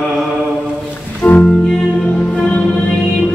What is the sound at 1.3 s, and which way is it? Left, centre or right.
Music, left.